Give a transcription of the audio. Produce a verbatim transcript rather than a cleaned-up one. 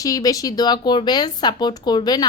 বেশি দোয়া করবেন, সাপোর্ট করবেন।